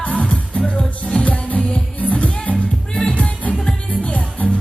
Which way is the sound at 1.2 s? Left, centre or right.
Left.